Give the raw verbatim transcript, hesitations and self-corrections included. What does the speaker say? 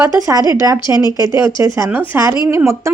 తర్వాత శారీ డ్రాప్ చేయనీకైతే వచ్చేసాను. శారీని మొత్తం.